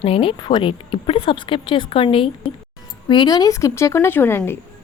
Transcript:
9848. ఇప్పుడు సబ్స్క్రైబ్ చేసుకోండి. వీడియోని స్కిప్ చేయకుండా చూడండి.